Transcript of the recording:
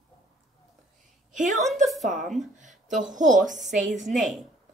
Here on the farm, the horse says neigh.